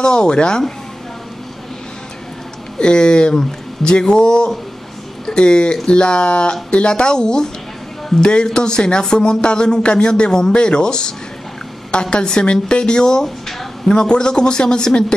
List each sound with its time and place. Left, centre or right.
0.0 s a man's voice: left
2.8 s a man's voice: left